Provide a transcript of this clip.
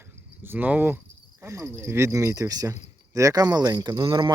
Знову відмітився. Та яка маленька, ну нормально.